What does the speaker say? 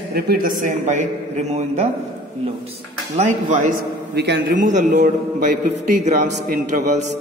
Repeat the same by removing the loads. Likewise, we can remove the load by 50 grams intervals.